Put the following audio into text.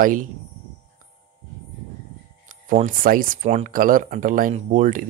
Font size, font colour, underline, bold.